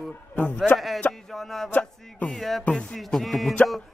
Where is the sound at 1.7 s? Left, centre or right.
Left.